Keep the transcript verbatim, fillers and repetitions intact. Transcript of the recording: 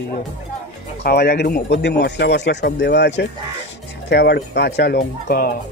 খাওয়া যাক। এরকম ওপর দিয়ে মশলা ফসলা সব দেওয়া আছে, সাথে আবার কাঁচা লঙ্কা।